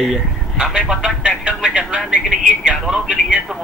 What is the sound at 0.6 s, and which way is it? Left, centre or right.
Speech, centre.